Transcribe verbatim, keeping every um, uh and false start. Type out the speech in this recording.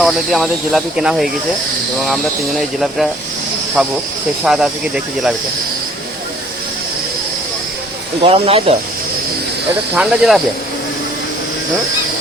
Already আমাদের জিলাপি কেনা হয়ে গেছে এবং আমরা তিনজনে এই জিলাপিটা খাবো। সেই স্বাদ আছে কি দেখি জিলাপিটা। গরম নয় তো, এটা ঠান্ডা জিলাপি। হুম।